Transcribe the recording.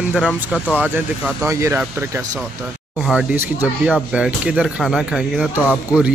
Dirhams का। तो आज मैं दिखाता हूँ ये रैप्टर कैसा होता है। हार्डीज़ की जब भी आप बैठ के इधर खाना खाएंगे ना तो आपको।